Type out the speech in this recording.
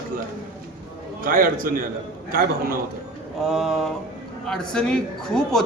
काय अडचणी आल्या, काय भावना होत्या? अडचणी खूप.